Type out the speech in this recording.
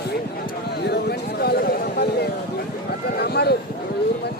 అట్లా నమ్మరు.